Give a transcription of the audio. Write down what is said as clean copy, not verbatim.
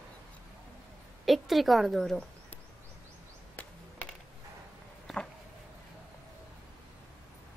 એક ત્રિકોણ દોરો.